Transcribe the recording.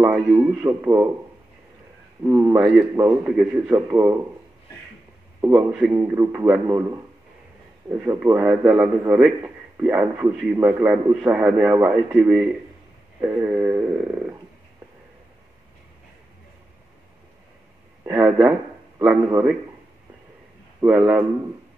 Mlayu sapa mayit mau, tegese sapa wong sing rubuhan mau sapa hadza lan gharik bi anfusi maklan usahane awake dhewe hadza lan gharik walam.